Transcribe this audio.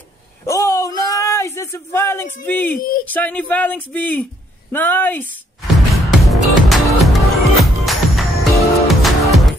Oh, nice! It's a Falinks V! Shiny Falinks V! Nice!